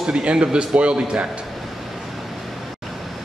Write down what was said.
To the end of this boil detect.